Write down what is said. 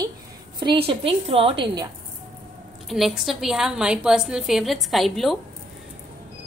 Free shipping throughout India. Next up we have my personal favorite, sky blue.